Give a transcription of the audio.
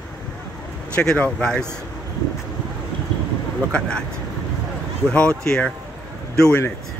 Check it out, guys. Look at that. We're out here doing it.